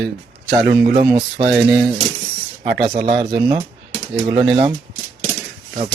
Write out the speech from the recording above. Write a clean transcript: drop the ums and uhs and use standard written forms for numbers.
চালুনগুলো মোসফা এনে আটা চালার জন্য এগুলো নিলাম। তারপর।